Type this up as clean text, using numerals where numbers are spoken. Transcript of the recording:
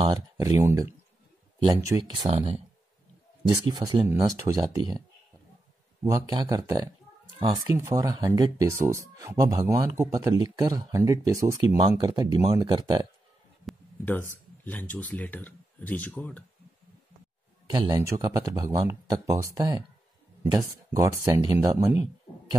Are ruined. Lencho एक किसान है जिसकी फसलें नष्ट हो जाती है। वह क्या करता है? Asking for 100 pesos, वह भगवान को पत्र लिखकर 100 पेसोस की मांग करता है, डिमांड करता है। Does Lencho's letter reach God? क्या लेंचो का पत्र भगवान तक पहुंचता है? Does God send him the money? क्या